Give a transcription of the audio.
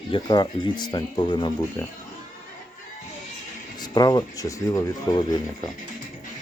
Яка відстань повинна бути справа чи зліва від холодильника.